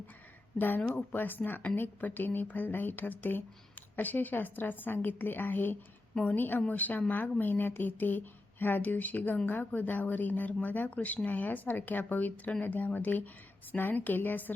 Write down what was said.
दान व उपासना अनेक पटीने फलदायी ठरते, असे शास्त्रात सांगितले आहे. मौनी अमावस्या माघ महिन्यात येते. ह्या दिवशी गंगा, गोदावरी, नर्मदा, कृष्णा ह्यासारख्या पवित्र नद्यांमध्ये स्नान केल्यास.